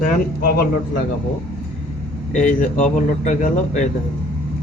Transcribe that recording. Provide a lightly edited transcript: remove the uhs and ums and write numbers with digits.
দেন overload লাগাবো। এই যে ওভারলোডটা গেল, এই দেখেন।